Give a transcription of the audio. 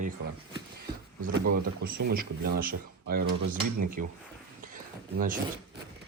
Поїхали. Зробили таку сумочку для наших аеророзвідників. Значить,